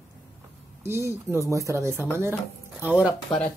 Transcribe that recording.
Y nos muestra de esa manera. Ahora, para